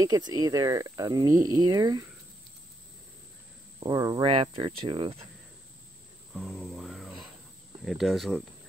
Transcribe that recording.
Think it's either a meat eater or a raptor tooth. Oh wow. It does look.